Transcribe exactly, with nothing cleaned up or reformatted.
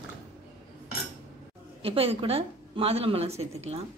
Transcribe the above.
இப்போ இது கூட மாதுளம்பழம் சேர்த்துக்கலாம்.